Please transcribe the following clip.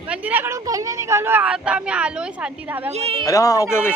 मंदिराकडून घरी नाही निघालो, आता आम्ही आलोय शांती धाब्यामध्ये. अरे हा, ओके.